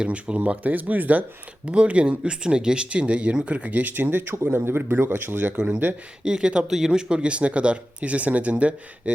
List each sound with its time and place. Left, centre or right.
0.0 s speech: right
6.2 s speech: centre